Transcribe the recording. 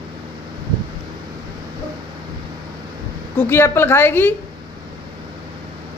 Cookie Apple खाएगी?